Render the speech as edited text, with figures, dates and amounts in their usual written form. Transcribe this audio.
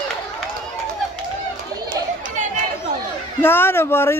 ഞാൻ പറയും.